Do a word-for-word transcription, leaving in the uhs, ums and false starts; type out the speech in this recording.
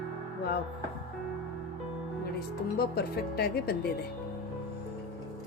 Wow, ನೋಡಿ, ತುಂಬ ಪರ್ಫೆಕ್ಟಾಗಿ ಬಂದಿದೆ.